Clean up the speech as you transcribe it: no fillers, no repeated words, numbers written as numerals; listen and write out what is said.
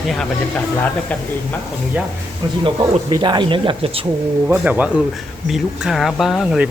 นี่ฮะบรรยากาศร้านแบบกันเองมากขออนุญาตบางทีเราก็อดไม่ได้นะอยากจะโชว์ว่าแบบว่าเออมีลูกค้าบ้างอะไร